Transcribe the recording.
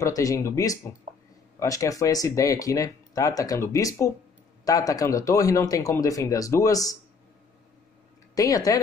Protegendo o bispo. Eu acho que foi essa ideia aqui, né? Tá atacando o bispo, tá atacando a torre, não tem como defender as duas. Tem até, né?